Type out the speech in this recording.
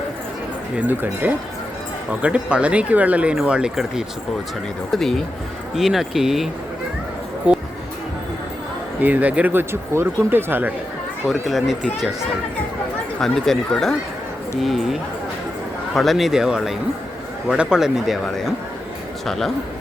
ఎందుకంటే ఒకటి పళనికి వెళ్ళలేని వాళ్ళు ఇక్కడ తీర్చుకోవచ్చు అనేది ఒకటి. ఈయన దగ్గరకు వచ్చి కోరుకుంటే చాలట, కోరికలన్నీ తీర్చేస్తాడు. అందుకని కూడా ఈ పళని దేవాలయం, వడపళని దేవాలయం చాలా.